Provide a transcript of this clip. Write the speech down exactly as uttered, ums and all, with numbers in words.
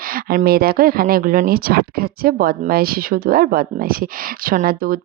আর মেয়ে দেখো এখানে এগুলো নিয়ে চটকাচ্ছে, বদমাইশি শুধু আর বদমাইশি। সোনা দুধ।